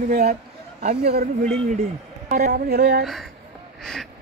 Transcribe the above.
यार, आम्ही करून फिल्डिंग फिल्डिंग. अरे आपण गेलो यार.